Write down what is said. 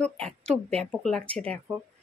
এত ব্যাপক লাগছে দেখো।